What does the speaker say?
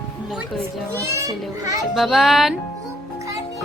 দেখো, এই যে আমার ছেলেও করছে। বাবান।